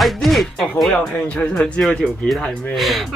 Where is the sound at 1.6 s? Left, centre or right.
Centre.